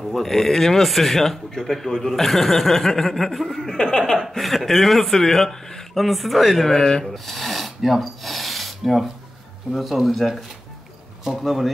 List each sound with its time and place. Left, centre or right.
0.1 s speech: centre
3.7 s speech: centre
4.2 s speech: centre
6.7 s speech: centre
7.1 s a sound: centre
9.7 s speech: centre